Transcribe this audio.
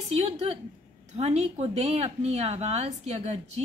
इस युद्ध ध्वनि को दें अपनी आवाज कि अगर।